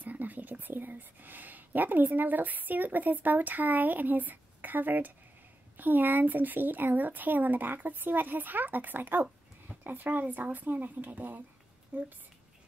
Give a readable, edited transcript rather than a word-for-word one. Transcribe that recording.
I don't know if you can see those. Yep, and he's in a little suit with his bow tie and his covered hands and feet and a little tail on the back. Let's see what his hat looks like. Oh, did I throw out his doll stand? I think I did. Oops.